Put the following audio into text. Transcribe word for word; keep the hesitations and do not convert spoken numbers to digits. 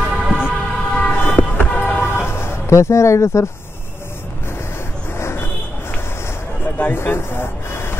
कैसे हैं rider sir? गाड़ी।